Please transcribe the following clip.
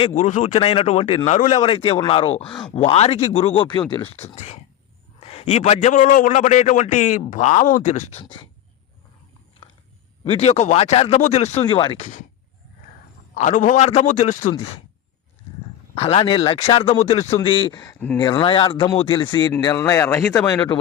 గురు సూచన అయినటువంటి నరులు ఎవరైతే ఉన్నారో వారికి గురుగోప్యం తెలుస్తుంది. ఈ పద్యములలో ఉండబడేటువంటి భావం తెలుస్తుంది. వీటి యొక్క వాచార్థము తెలుస్తుంది వారికి, అనుభవార్థము తెలుస్తుంది, అలానే లక్ష్యార్థము తెలుస్తుంది, నిర్ణయార్థము తెలిసి నిర్ణయరహితమైనటువంటి.